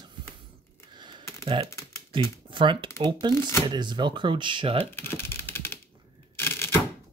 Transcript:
That the front opens, it is Velcroed shut.